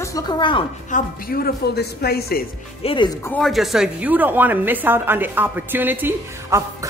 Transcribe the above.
Just look around how beautiful this place is. It is gorgeous. So if you don't want to miss out on the opportunity of